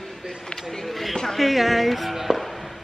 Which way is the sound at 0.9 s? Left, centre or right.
Centre.